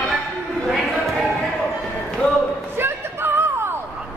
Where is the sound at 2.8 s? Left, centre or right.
Right.